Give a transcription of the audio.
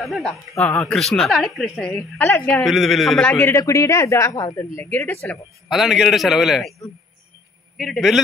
അതുണ്ടോ? കൃഷ്ണ. അതാണ് കൃഷ്ണ. അല്ല, നമ്മളാ ഗരുഡക്കുടിയുടെ ആ ഭാഗത്തുണ്ടല്ലേ ഗരുഡ ശലഭം. അതാണ് ഗരുഡ ശലഭം അല്ലേ? വലുത്.